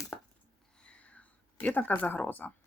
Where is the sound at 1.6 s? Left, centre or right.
Left.